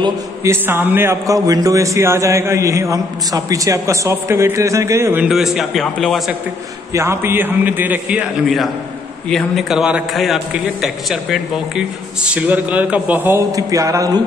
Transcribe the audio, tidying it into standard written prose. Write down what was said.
ये सामने आपका विंडो एसी आ जाएगा, यही हम पीछे आपका सॉफ्ट वेंटिलेशन के लिए विंडो एसी आप यहाँ पे लगवा सकते हैं। यहाँ पे ये हमने दे रखी है अलमीरा, ये हमने करवा रखा है आपके लिए टेक्सचर पेंट, बहुत ही सिल्वर कलर का बहुत ही प्यारा लुक।